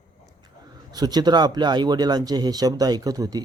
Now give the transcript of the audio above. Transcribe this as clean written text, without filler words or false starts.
सुचित्रा आपल्या आईवडिलांचे हे शब्द ऐकत होती.